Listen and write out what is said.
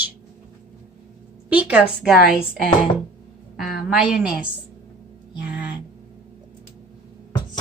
Pickles, guys, and mayonnaise. Yan.